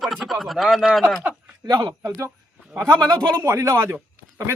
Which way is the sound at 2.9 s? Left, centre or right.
Right.